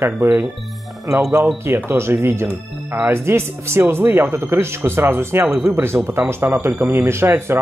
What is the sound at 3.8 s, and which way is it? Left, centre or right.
Speech, right.